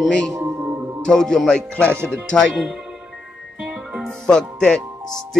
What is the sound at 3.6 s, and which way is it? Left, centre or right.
Music, centre.